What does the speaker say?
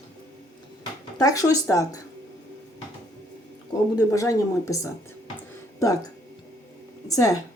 Так, щось так. Кого буде бажання, може писати. Так, це.